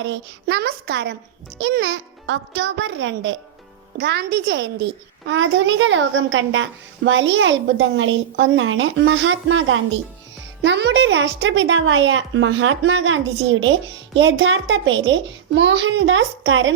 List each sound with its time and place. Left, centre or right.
0.0 s a child's voice: right